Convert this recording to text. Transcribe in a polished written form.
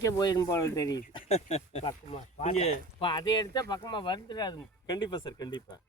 போயிடும் போல தெரியுது பக்கமாக. இப்போ அதை எடுத்தால் பக்கமாக வந்துடாது. கண்டிப்பா சார், கண்டிப்பா.